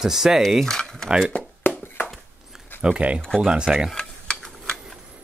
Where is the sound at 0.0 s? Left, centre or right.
Centre.